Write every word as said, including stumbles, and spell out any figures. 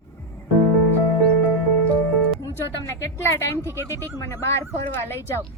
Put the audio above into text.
હું જો તમને કેટલા ટાઈમથી કહેતી હતી કે મને બહાર ફરવા લઈ જાઓ.